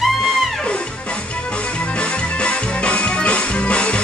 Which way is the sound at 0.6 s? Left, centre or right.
Left.